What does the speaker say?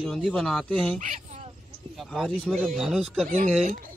लोंदी बनाते हैं और इसमें तो धनुष कटिंग है।